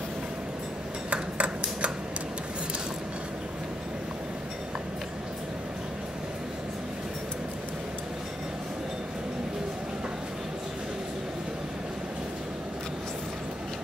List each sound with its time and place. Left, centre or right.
1.1 s ping: right